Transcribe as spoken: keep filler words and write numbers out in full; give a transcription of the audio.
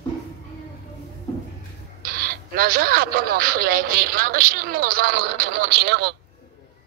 Naza mpona ofula ete malgré chose moko oza na continue.